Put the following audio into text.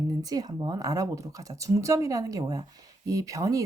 있는지 한번 알아보도록 하자. 중점이라는 게 뭐야? 이 변이.